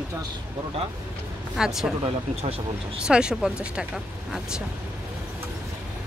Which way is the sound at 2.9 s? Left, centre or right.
Centre.